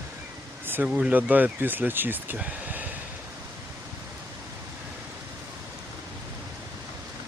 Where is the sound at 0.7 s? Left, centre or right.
Right.